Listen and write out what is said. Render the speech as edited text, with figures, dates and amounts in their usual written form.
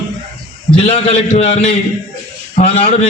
జిల్లా కలెక్టర్ గారిని ఆనాడు.